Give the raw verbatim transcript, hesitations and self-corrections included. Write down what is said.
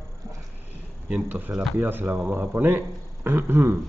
Y entonces la pila se la vamos a poner.